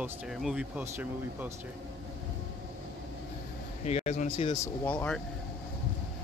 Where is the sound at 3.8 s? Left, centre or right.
Left.